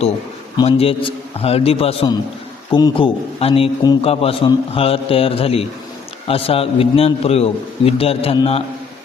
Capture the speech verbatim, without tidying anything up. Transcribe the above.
म्हणजेच हळदीपासून कुंकू आणि कुंकापासून हळद तयार झाली असा विज्ञान प्रयोग विद्यार्थ्यांना.